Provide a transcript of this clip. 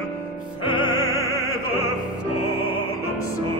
Feather fall.